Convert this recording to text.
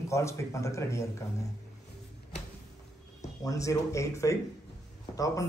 Calls big பண்ணுறதுக்கு ரெடியாக இருக்காங்க. 1085 top and.